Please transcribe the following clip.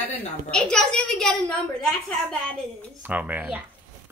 It doesn't even get a number. That's how bad it is. Oh, man. Yeah.